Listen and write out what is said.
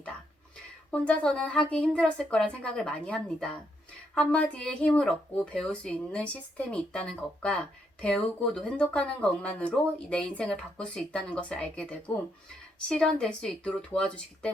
혼자서는 하기 힘들었을 거란 생각을 많이 합니다. 한마디에 힘을 얻고 배울 수 있는 시스템이 있다는 것과 배우고 행동하는 것만으로 내 인생을 바꿀 수 있다는 것을 알게 되고 실현될 수 있도록 도와주시기 때문에.